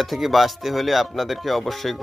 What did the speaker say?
থেকে বাঁচতে হলে আপনাদেরকে অবশ্যই।